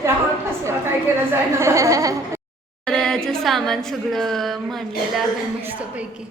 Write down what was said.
त्यामुळे कसं काय केलं जाईना. फराळाचं सामान सगळं मांडलेलं आहे मस्तपैकी.